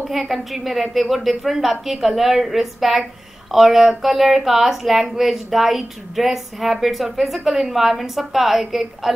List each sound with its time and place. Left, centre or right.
0.1 s speech: centre